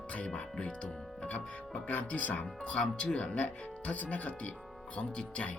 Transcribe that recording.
ไถ่บาปโดยตรงนะครับ ประการที่ 3 ความเชื่อและทัศนคติของจิตใจ